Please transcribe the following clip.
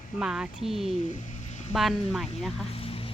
มาที่ บ้านใหม่นะคะ